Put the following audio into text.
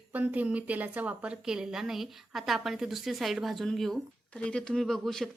पण थेंब मी तेलाचा वापर केलेला नाही. आता आपण इथे दुसरी साईड भाजून घेऊ. तर इथे तुम्ही बघू शकता.